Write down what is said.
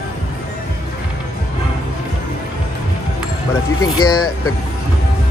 But if you can get the